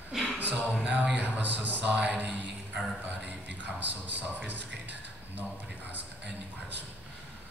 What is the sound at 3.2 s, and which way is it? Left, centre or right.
A man's voice, right.